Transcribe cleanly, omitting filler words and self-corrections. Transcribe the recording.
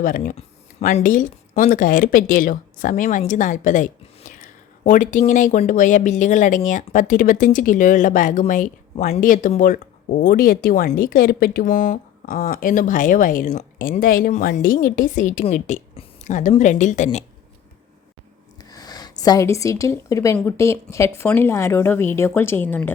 പറഞ്ഞു. വണ്ടിയിൽ ഒന്ന് കയറി പറ്റിയല്ലോ. സമയം 5:40. ഓഡിറ്റിങ്ങിനായി കൊണ്ടുപോയ ബില്ലുകളടങ്ങിയ 10-25 കിലോയുള്ള ബാഗുമായി വണ്ടി എത്തുമ്പോൾ ഓടിയെത്തി വണ്ടി കയറിപ്പറ്റുമോ എന്ന് ഭയമായിരുന്നു. എന്തായാലും വണ്ടിയും കിട്ടി, സീറ്റും കിട്ടി. അതും ഫ്രണ്ടിൽ തന്നെ. സൈഡ് സീറ്റിൽ ഒരു പെൺകുട്ടി ഹെഡ്ഫോണിൽ ആരോടോ വീഡിയോ കോൾ ചെയ്യുന്നുണ്ട്.